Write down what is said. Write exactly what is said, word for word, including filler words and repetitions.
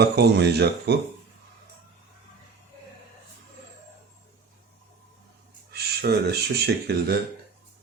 Olmayacak bu. Şöyle şu şekilde.